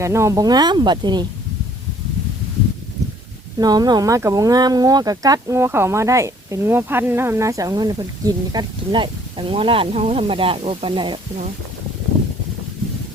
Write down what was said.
ก็หน่อบ่งามบัดทีนี้ หน่อมันออกมาก็บ่งาม งัวก็กัด งัวเข้ามาได้ เป็นงัวพันธุ์นะ น่าจะเอาเงินให้เพิ่นกิน กัดกินได้ แต่งัวล้านเฮาธรรมดาก็บ่ปานใดดอกพี่น้อง